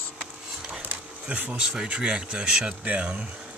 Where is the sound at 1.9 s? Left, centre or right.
Right.